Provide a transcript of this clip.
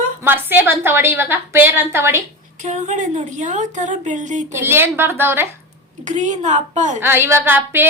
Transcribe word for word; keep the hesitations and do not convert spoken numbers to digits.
ಮರ್ಸೇಬ್ ಅಂತ ಹೊಡಿ ಇವಾಗ, ಪೇರ್ ಅಂತ ಹೊಡಿ. ಕೆಳಗಡೆ ನೋಡಿ, ಯಾವ ತರ ಬೆಳ್ದೈತೆ. ಇಲ್ಲೇನ್ ಬರ್ದವ್ರೆ? Green apple. ಆ, ಇವಾಗ.